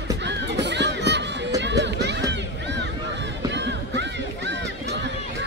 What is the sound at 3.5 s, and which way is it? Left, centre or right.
Run, right.